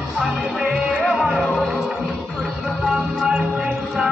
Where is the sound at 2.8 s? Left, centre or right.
Centre.